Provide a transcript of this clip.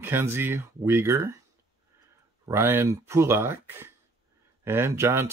Kenzie Weegar, Ryan Pulock, and John